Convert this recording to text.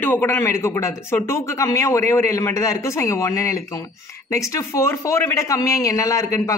Two கூட நம்ம எடுக்கக்கூடாது. ஸோ 2க்கு கம்மியாக ஒரே ஒரு எலிமெண்ட் தான் இருக்குது. ஸோ இங்கே 1ன்னு எழுதிக்கோங்க. நெக்ஸ்ட்டு 4, 4 விட கம்மியாக இங்கே என்னெல்லாம் இருக்குன்னு.